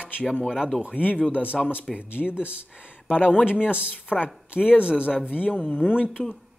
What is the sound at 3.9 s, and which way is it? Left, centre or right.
Speech, left.